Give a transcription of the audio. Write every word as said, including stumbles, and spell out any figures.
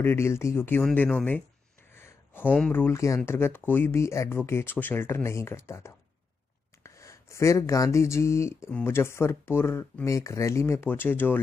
बड़ी डील थी, क्योंकि उन दिनों में होम रूल के अंतर्गत कोई भी एडवोकेट्स को शेल्टर नहीं करता था। फिर गांधी जी मुजफ्फरपुर में एक रैली में पहुंचे जो।